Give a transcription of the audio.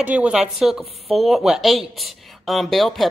I did was I took 8 bell peppers.